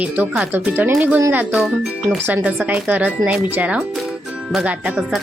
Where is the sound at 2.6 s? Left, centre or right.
Right.